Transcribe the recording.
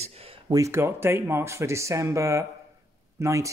We've got date marks for December 19.